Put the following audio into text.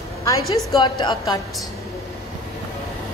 I just got a cut.